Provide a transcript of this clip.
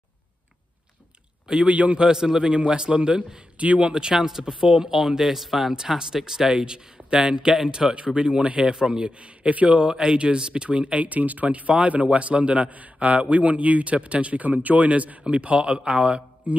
Are you a young person living in West London? Do you want the chance to perform on this fantastic stage? Then get in touch. We really want to hear from you. If your age is between 18 to 25 and a West Londoner, we want you to potentially come and join us and be part of our